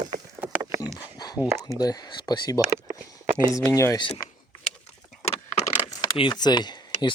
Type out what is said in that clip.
Фух, дай, спасибо. Извиняюсь. І цей. І